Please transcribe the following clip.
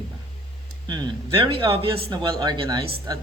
Very obvious na well-organized at